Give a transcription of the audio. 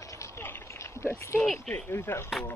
You've got a stick. Who's that for?